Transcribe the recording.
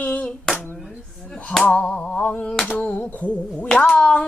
광주 고향.